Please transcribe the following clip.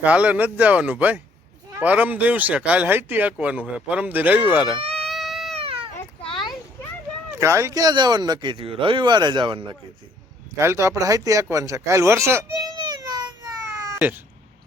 કાલે નથી જવાનું ભાઈ, પરમ દિવસે. કાલ હાઈતી હાંકવાનું છે, પરમ દી રવિવારે. કાલ ક્યાં જવાનું નક્કી થયું? રવિવારે જવાનું નક્કી થયું. કાલ તો આપણે હાઈતી હાંકવાનું છે. કાલ વરસાદ.